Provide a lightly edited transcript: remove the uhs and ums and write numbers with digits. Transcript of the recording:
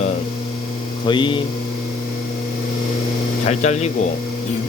거의 잘 잘리고 이.